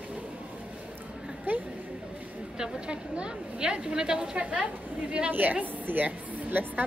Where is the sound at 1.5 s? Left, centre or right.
Right.